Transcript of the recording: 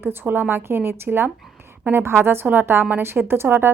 একটু ছোলা মাখিয়ে নিচ্ছিলাম, মানে ভাজা ছোলাটা, মানে সেদ্ধ ছোলাটা।